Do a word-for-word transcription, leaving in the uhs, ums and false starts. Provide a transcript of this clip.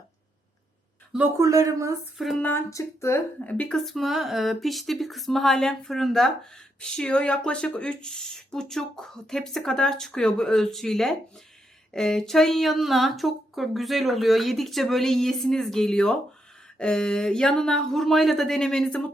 Lokurlarımız fırından çıktı. Bir kısmı pişti, bir kısmı halen fırında pişiyor. Yaklaşık üç buçuk tepsi kadar çıkıyor bu ölçüyle. Çayın yanına çok güzel oluyor. Yedikçe böyle yiyesiniz geliyor. Yanına hurmayla da denemenizi mutlaka.